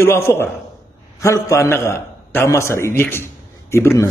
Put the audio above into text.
Lu a fɔxɔ ra. Hali fa naxa taa masara yiki, e birin na.